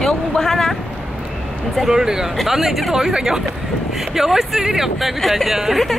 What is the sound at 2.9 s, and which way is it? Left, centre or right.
Speech, centre.